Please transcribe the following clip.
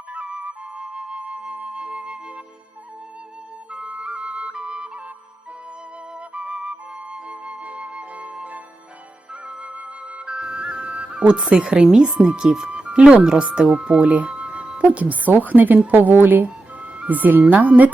У цих ремісників льон росте у полі, потім сохне він поволі. Зі льна.